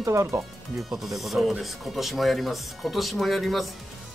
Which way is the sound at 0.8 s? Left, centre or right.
Centre.